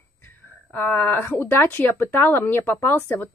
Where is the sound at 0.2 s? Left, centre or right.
Left.